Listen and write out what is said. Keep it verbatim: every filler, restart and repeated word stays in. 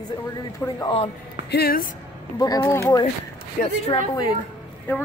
And we're gonna be putting on his trampoline. Yes, trampoline. And we're